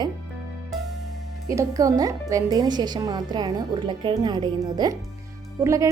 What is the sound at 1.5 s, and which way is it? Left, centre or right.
Speech, centre.